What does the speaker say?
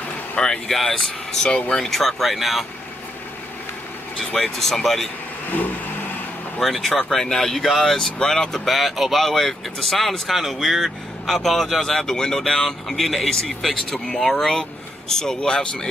All right, you guys, so we're in the truck right now. Just wave to somebody. We're in the truck right now. You guys, right off the bat, oh, by the way, if the sound is kind of weird, I apologize. I have the window down. I'm getting the AC fixed tomorrow, so we'll have some